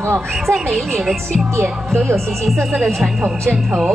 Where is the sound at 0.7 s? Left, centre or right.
Centre.